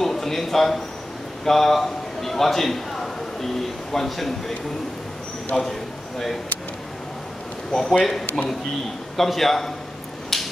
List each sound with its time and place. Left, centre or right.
0.0 s speech: centre
1.4 s a sound: centre
3.9 s speech: centre
5.5 s a man's voice: centre
6.1 s speech: centre
7.7 s a man's voice: centre
10.3 s a sound: centre